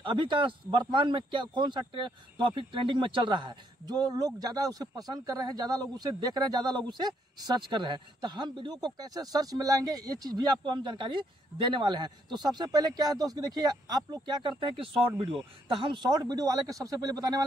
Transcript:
अभी का वर्तमान में क्या कौन सा टॉपिक ट्रेंडिंग में चल रहा है, जो लोग ज़्यादा उसे पसंद कर रहे हैं, ज़्यादा लोग उसे देख रहे हैं, ज़्यादा लोग उसे सर्च कर रहे हैं, तो हम वीडियो को कैसे सर्च में लाएंगे ये चीज़ भी आपको हम जानकारी देने वाले हैं। तो सबसे पहले क्या है दोस्त, देखिए आप लोग क्या करते हैं कि शॉर्ट वीडियो, तो हम शॉर्ट वीडियो वाले के सबसे पहले बताने वाले।